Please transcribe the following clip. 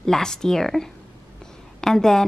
last year. And then,